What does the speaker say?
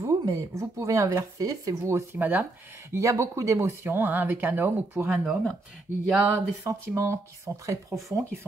Vous, mais vous pouvez inverser, c'est vous aussi, madame. Il y a beaucoup d'émotions, hein, avec un homme ou pour un homme. Il y a des sentiments qui sont très profonds, qui sont